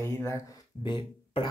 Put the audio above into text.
Caída de